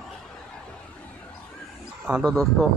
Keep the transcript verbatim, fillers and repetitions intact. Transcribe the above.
हाँ तो दोस्तों।